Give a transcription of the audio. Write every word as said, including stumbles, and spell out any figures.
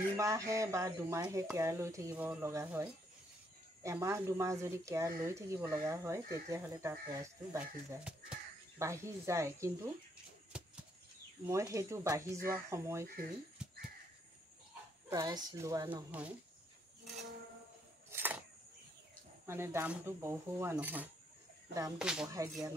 তিনিমাহে বা দুমাহে কেয়াৰ লৈ থাকিব লগা হয়। এমাহ দুমাহ যদি কেয়াৰ লৈ থাকিব লগা হয়, তেতিয়াহ'লে তাৰ প্ৰাইচটো বাঢ়ি যায় বাঢ়ি যায় কিন্তু মই সেইটো বাঢ়ি যোৱা সময়খিনি প্ৰাইচ লোৱা নহয়, মানে দামটো বঢ়োৱা নহয়, দামটো বঢ়াই দিয়া।